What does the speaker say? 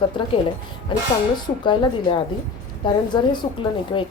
एकत्र केलं आहे आणि चांगलं सुकायला दिलं आहे आधी, कारण जर हे सुकलं नाही किंवा.